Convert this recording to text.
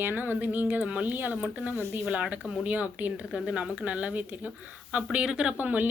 ஏன்னா வந்து நீங்கள் அந்த மல்லியால் மட்டும்தான் வந்து இவளை அடக்க முடியும் அப்படின்றது வந்து நமக்கு நல்லாவே தெரியும். அப்படி இருக்கிறப்ப மல்லி.